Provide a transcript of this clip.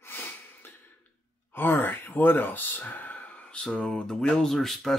All right, what else? So the wheels are